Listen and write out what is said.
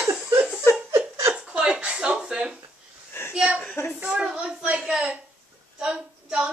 It's quite something. Yep, it sort of looks like a